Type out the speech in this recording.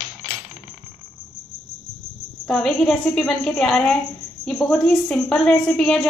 कावे की रेसिपी बनके तैयार है। ये बहुत ही सिंपल रेसिपी है जो।